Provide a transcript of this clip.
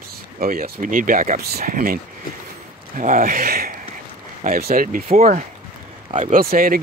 Oh yes, we need backups. I mean, I have said it before, I will say it again.